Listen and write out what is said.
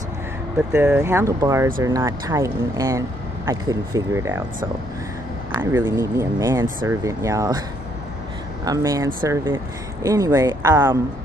But the handlebars are not tightened, and I couldn't figure it out. So I really need me a manservant, y'all. A manservant. Anyway,